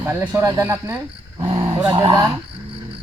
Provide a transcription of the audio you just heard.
পারলে সরাই দেন, আপনি সরাই দিয়ে যান।